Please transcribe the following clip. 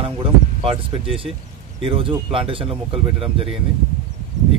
మనం కూడా పార్టిసిపేట్ చేసి ఈరోజు ప్లాంటేషన్లో మొక్కలు పెట్టడం జరిగింది. ఈ